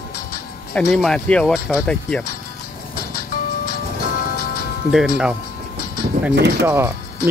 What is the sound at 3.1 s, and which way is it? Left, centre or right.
Music, left.